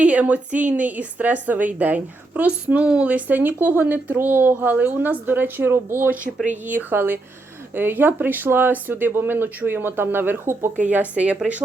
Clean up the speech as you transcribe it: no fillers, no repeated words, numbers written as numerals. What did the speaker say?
Емоційний і стресовий день. Проснулися, нікого не трогали. У нас, до речі, робочі приїхали. Я прийшла сюди, бо ми ночуємо там наверху, поки Яся я прийшла.